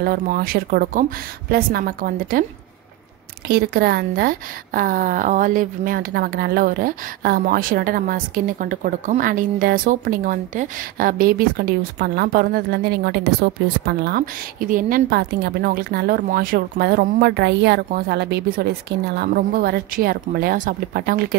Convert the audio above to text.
நல்ல ஒரு மாய்ஸ்சர் கொடுக்கும். ப்ளஸ் நமக்கு வந்துட்டு இருக்கிற அந்த ஆலிவ்மே வந்துட்டு நமக்கு நல்ல ஒரு மாய்ஸ்சர் வந்துட்டு நம்ம ஸ்கின்னுக்கு வந்துட்டு கொடுக்கும். அண்ட் இந்த சோப்பு நீங்கள் வந்துட்டு பேபிஸ்க்கு வந்துட்டு யூஸ் பண்ணலாம். பிறந்ததுலேருந்தே நீங்கள் வந்துட்டு இந்த சோப் யூஸ் பண்ணலாம். இது என்னென்னு பார்த்தீங்க அப்படின்னா உங்களுக்கு நல்ல ஒரு மாய்ஸ்சர் கொடுக்கும். அதாவது ரொம்ப ட்ரையாக இருக்கும் சில பேபிஸோடைய ஸ்கின் எல்லாம் ரொம்ப வறட்சியாக இருக்கும் இல்லையா? ஸோ அப்படிப்பட்டவங்களுக்கு.